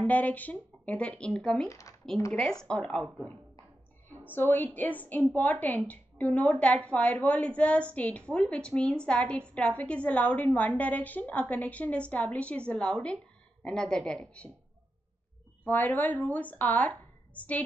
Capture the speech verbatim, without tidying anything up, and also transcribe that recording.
Direction, either incoming, ingress or outgoing. So it is important to note that firewall is a stateful, which means that if traffic is allowed in one direction, a connection established is allowed in another direction. Firewall rules are stateful.